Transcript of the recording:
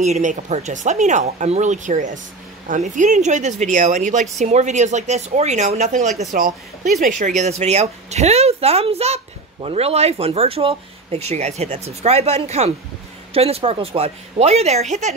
You to make a purchase? Let me know. I'm really curious. If you enjoyed this video and you'd like to see more videos like this, or, you know, nothing like this at all, please make sure you give this video 2 thumbs up. One real life, one virtual. Make sure you guys hit that subscribe button. Come join the Sparkle Squad. While you're there, hit that